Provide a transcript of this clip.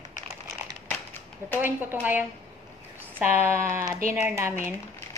Lutuin ko to ngayon sa dinner namin.